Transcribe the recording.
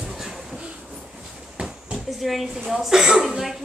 Is there anything else that you'd like?